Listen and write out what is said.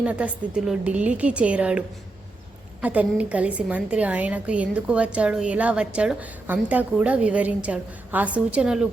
స్థితిలో ఢిల్లీకి చేరాడు. అతనిని కలిసి మంత్రి ఆయనకు ఎందుకు వచ్చాడో, ఎలా వచ్చాడో అంతా కూడా వివరించాడు. ఆ సూచనలు.